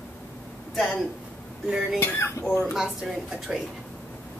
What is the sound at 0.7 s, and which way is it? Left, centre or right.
Speech, centre.